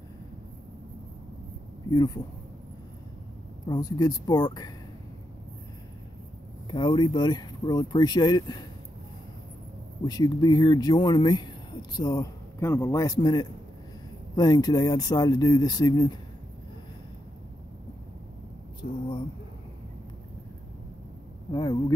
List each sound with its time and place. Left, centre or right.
1.9 s speech: centre
3.6 s speech: centre
6.7 s speech: centre
10.0 s speech: centre
18.8 s speech: left
21.5 s speech: centre